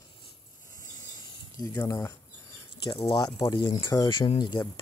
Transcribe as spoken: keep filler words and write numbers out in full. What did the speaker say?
You're gonna get light body incursion, you get